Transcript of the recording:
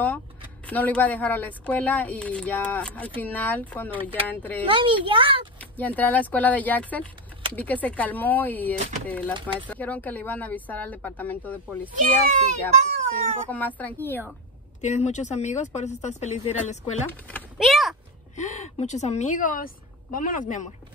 No lo iba a dejar a la escuela y ya al final, cuando ya entré a la escuela de Jackson, vi que se calmó y las maestras dijeron que le iban a avisar al departamento de policías y ya pues, estoy un poco más tranquilo. ¿Tienes muchos amigos? ¿Por eso estás feliz de ir a la escuela? ¡Mira! Muchos amigos. Vámonos, mi amor.